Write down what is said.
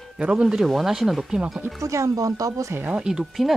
여러분들이 원하시는 높이만큼 이쁘게 한번 떠보세요. 이 높이는